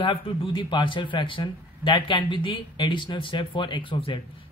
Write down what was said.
You have to do the partial fraction. That can be the additional step for x of z.